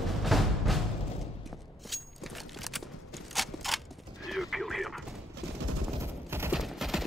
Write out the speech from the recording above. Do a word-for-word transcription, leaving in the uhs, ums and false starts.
You kill him.